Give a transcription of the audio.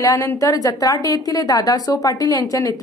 नंतर जत्राट येथील दादासो पाटील यांच्या नेतृत्वात.